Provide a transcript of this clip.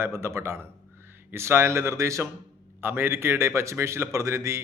ബന്ധപ്പെട്ടാണ്. ഇസ്രായേലിന്റെ നിർദ്ദേശം അമേരിക്കയുടെ പശ്ചിമേഷ്യയിലെ പ്രതിനിധി